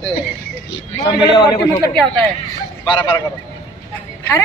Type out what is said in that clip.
सब मीडिया वाले को मतलब क्या होता है? 12 12 करो। अरे।